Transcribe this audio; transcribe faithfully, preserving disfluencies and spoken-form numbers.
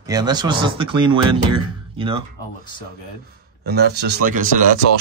Yeah, and this was just the clean win here, you know? Oh, looks so good. And that's just, like I said, that's all.